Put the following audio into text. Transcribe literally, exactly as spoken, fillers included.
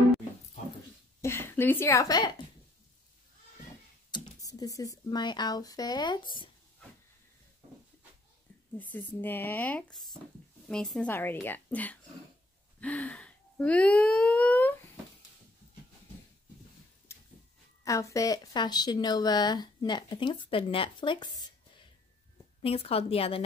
Let me see your outfit. So this is my outfit. This is Nick's. Mason's not ready yet. Woo! Outfit, Fashion Nova, Net. I think it's the Netflix. I think it's called, yeah, the